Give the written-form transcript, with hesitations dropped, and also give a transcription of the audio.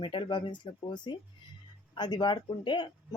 Metal బాబిన్స్లో పోసి అది వాడుకుంటే.